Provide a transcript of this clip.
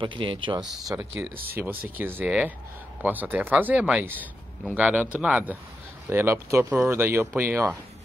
Pra cliente, ó, só que se você quiser, posso até fazer, mas não garanto nada. Daí ela optou por, daí eu ponho, ó.